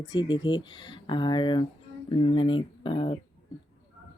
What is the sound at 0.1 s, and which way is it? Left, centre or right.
Speech, centre.